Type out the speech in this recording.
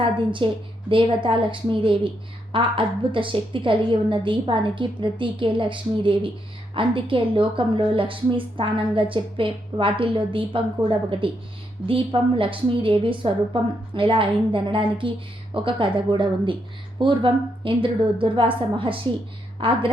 ప్రసాదించే దేవత లక్ష్మీదేవి. ఆ అద్భుత శక్తి కలిగి ఉన్న దీపానికి ప్రతీకే లక్ష్మీదేవి. అందుకే లోకంలో లక్ష్మీ స్థానంగా చెప్పే వాటిల్లో దీపం కూడా ఒకటి. దీపం లక్ష్మీదేవి స్వరూపం ఎలా అయిందనడానికి ఒక కథ కూడా ఉంది. పూర్వం ఇంద్రుడు దుర్వాస మహర్షి.